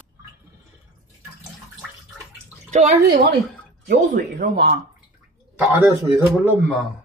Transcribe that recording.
这玩意儿是得往里搅水是吗？打点水它不嫩吗？